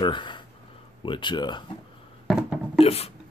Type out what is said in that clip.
Which, if